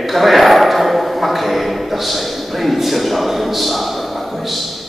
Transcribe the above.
Creato, ma che è da sempre. Inizia già a pensare a questo.